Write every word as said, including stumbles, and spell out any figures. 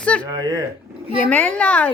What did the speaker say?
Isır. Ya ye. Yemen lazım.